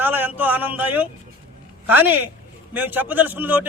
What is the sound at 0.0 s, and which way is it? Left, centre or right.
A man's voice, centre.